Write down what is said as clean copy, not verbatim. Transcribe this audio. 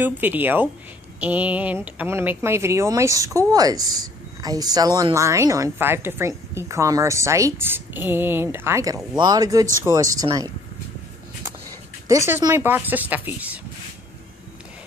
Video, and I'm going to make my video my scores. I sell online on 5 different e-commerce sites, and I got a lot of good scores tonight. This is my box of stuffies.